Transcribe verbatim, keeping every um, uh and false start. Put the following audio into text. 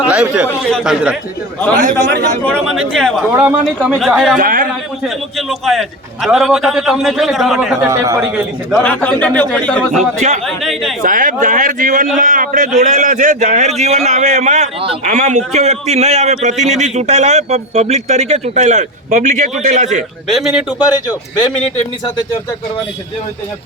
Live છે, શાંતિ રાખ. તમારી જેમ ટોળામાં નથી આવ્યા. ટોળામાં નહીં, તમે જાહેર આમંત્રણ આપ્યું છે. મુખ્ય મુખ્ય લોકો આવ્યા છે. દર વખતે તમને છે ને, દર વખતે ટેપ પડી ગયેલી છે. દર વખતે તમને ચૈતર વસાવા મુખ્ય સાહેબ, જાહેર જીવનમાં આપણે જોડાયેલા છે. જાહેર જીવન આવે એમાં આમાં મુખ્ય વ્યક્તિ નહીં આવે, પ્રતિનિધિ ચૂંટાયેલા આવે, પબ્લિક તરીકે ચૂંટાયેલા આવે, પબ્લિકે ચૂંટેલા છે. બે મિનિટ ઉભા રહેજો, બે મિનિટ એમની સાથે ચર્ચા કરવાની છે. જે હોય તે અહીંયા.